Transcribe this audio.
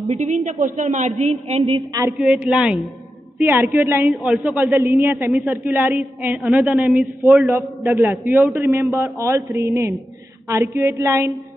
Between the costal margin and this arcuate line. See, arcuate line is also called the linea semicircularis and another name is fold of Douglas. You have to remember all three names. Arcuate line,